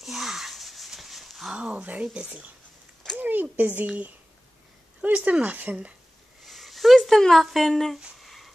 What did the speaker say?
Yeah. Oh, very busy. Very busy. Who's the muffin? Who's the muffin?